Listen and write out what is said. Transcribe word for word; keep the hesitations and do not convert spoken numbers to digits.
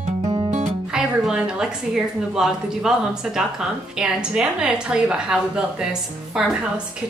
Hi everyone, Alexa here from the blog the Duvall Homestead dot com, and today I'm going to tell you about how we built this farmhouse kitchen.